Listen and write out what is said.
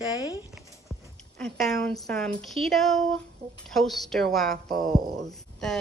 Today, I found some keto toaster waffles. The